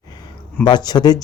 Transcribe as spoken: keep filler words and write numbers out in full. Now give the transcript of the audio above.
বাচ্চাদের।